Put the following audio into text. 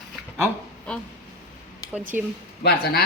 เอา เอาคนชิม วาสนา